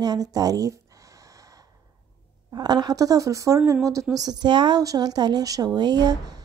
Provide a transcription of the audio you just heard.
عن التعريف. أنا حطيتها في الفرن لمدة نص ساعة وشغلت عليها الشواية.